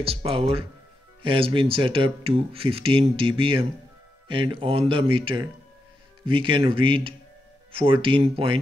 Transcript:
XPower has been set up to 15 dBm, and on the meter we can read 14.